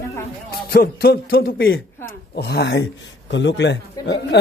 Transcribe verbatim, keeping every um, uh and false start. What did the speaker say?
ท่วมท่วมท่วมทุกปี ค่ะ โอ้ยขนลุกเลย